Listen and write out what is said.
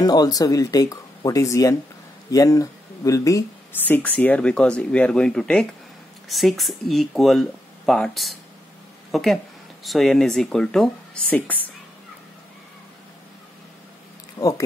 N also will take, what is n? N will be 6 here because we are going to take 6 equal parts. Okay, so n is equal to 6. Okay.